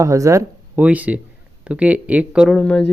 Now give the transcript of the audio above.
હજાર હોય છે. તો કે 1 કરોડમાં જે.